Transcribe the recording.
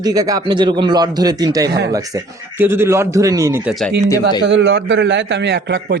কাকা আপনি যেরকম লট ধরে তিনটাই ভালো লাগছে, কেউ যদি লট ধরে নিয়ে নিতে চায় তিনটে বাচ্চাদের লট ধরে লাই তো আমি 1 লাখ।